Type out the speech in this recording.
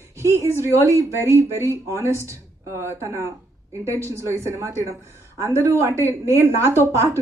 He is really very very honest తన ఇంటెన్షన్స్లో ఈ cinema తీయడం. అందరూ అంటే నేను నాతో పాటు.